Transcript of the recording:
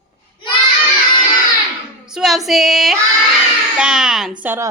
શું આવશે? કાન. સરસ.